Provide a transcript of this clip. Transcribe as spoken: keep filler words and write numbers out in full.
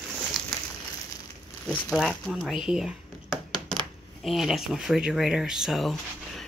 This black one right here. And that's my refrigerator. So